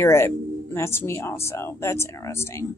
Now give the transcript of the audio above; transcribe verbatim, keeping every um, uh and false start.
It. That's me also. That's interesting.